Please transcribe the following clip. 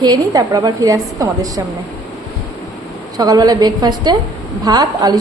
খেয়ে নিই, তারপর আবার ফিরে আসছি তোমাদের সামনে। সকালবেলা ব্রেকফাস্টে ভাত, আলু।